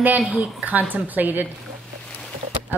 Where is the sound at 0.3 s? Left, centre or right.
Right.